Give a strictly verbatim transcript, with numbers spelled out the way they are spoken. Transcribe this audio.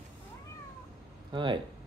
はい。